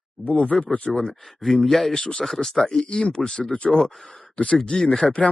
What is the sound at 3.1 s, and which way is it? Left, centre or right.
Speech, left.